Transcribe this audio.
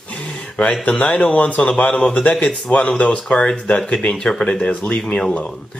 Right? The Nine of Wands on the bottom of the deck, it's one of those cards that could be interpreted as leave me alone.